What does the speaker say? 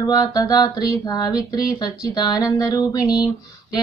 തദാത്രി Savitri സച്ചിദാനന്ദരൂപിണി.